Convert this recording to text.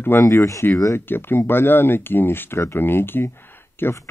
Του Αντιοχίδα και από την παλιάν εκείνη Στρατονίκη και.